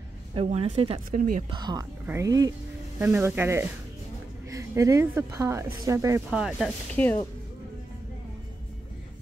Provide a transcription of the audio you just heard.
I want to say that's going to be a pot, right? Let me look at it. It is a pot, strawberry pot. That's cute.